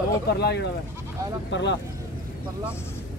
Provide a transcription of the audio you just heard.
او پرلا جیڑا ہے، پرلا۔ پرلا۔